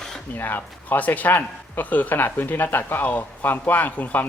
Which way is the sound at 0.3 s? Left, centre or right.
Left.